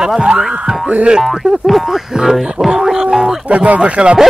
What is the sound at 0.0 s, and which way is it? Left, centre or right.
Speech, centre.